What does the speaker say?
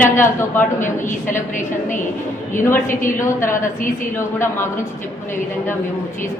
రంగాలతో పాటు మేము ఈ సెలబ్రేషన్ని యూనివర్సిటీలో, తర్వాత సీసీలో కూడా మా గురించి చెప్పుకునే విధంగా మేము.